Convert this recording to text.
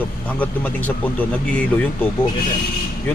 Hanggat dumating sa punto, naghihilo yung tubo. Yes, sir. Yung